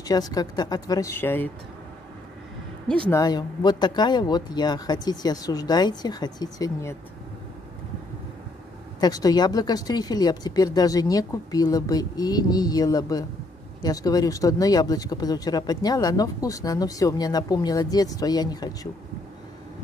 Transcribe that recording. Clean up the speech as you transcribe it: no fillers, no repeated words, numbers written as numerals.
Сейчас как-то отвращает. Не знаю, вот такая вот я. Хотите — осуждайте, хотите — нет. Так что яблоко штрифель я бы теперь даже не купила бы и не ела бы. Я же говорю, что одно яблочко позавчера подняла, оно вкусно, оно все, мне напомнило детство, я не хочу.